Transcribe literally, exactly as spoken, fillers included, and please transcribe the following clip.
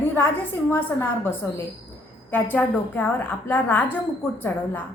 आणि राजसिंहासनावर बसवले. त्याच्या डोक्यावर आपला राजमुकुट चढवला.